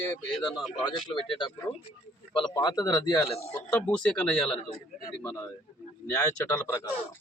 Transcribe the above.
ఏదన్నా ప్రాజెక్టులు పెట్టేటప్పుడు వాళ్ళ పాతది రద్దు చేయాలి, కొత్త భూసేకరణ చేయాలని ఇది మన న్యాయ చట్టాల ప్రకారం.